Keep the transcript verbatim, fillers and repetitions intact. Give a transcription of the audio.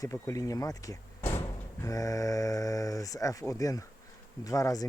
Покоління матки е, з F один два рази.